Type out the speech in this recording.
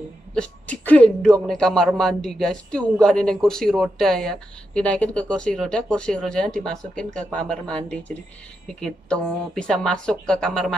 Terus digendong nih kamar mandi, guys, diunggah nih kursi roda ya, dinaikin ke kursi roda, kursi rodanya dimasukin ke kamar mandi. Jadi begitu bisa masuk ke kamar.